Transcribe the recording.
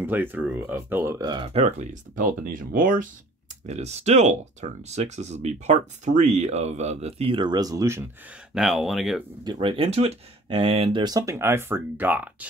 Playthrough of Perikles, the Peloponnesian Wars. It is still turn 6. This will be part 3 of the theater resolution. Now, I want to get right into it, and there's something I forgot.